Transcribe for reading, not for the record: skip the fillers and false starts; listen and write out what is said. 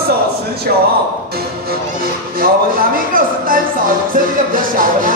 手持球哦。好，我们拉米哥是单手，女生力量比较小，我们。